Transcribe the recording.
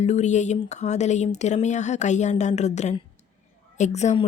கல்லூரியையும் காதலையும் திறமையாக கையாண்டான் ருத்ரன். எக்ஸாம்.